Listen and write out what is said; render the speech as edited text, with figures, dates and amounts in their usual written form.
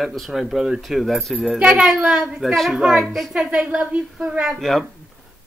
That was for my brother too. That's it. That I love. It's got a heart that says I love you forever. Yep.